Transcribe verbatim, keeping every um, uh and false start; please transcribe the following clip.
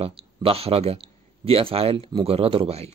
دحرج، دي أفعال مجردة رباعية.